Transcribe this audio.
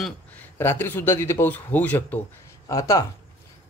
रात्रीसुद्धा तिथे पाऊस होऊ शकतो. आता.